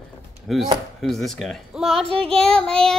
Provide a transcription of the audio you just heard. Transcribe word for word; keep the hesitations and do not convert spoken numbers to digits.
Who's who's this guy? Monster Jam.